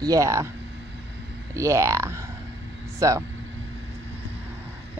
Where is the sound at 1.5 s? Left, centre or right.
Centre.